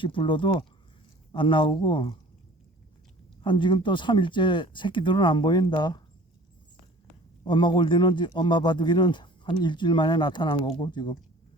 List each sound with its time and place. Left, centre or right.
0.0 s speech: left
3.4 s speech: centre
7.4 s speech: centre